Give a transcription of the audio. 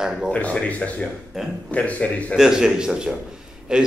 Tercerización. ¿Eh? Tercerización. Tercerización.